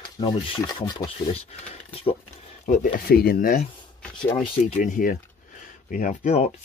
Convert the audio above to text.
Normally just use compost for this. It's got a little bit of feed in there. See how many seeds are in here? We have got